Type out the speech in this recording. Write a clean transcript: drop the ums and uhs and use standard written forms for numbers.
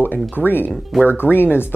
and green, where green is the